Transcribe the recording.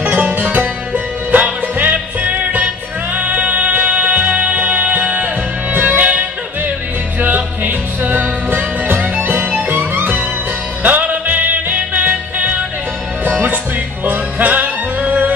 I was captured and tried in the village of Kingston. Not a man in that county would speak one kind word.